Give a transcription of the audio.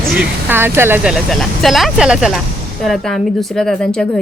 हा, चला चला चला चला चला चला. तर आता आम्ही दुसऱ्या दादांच्या घरी.